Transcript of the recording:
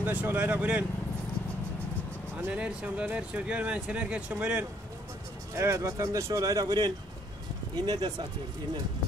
Vatandaş olayla buyurun. Anneler için, ablalar için, görmeyen için herkes için buyurun. Evet vatandaş olayla buyurun. İğne de satıyoruz, iğne.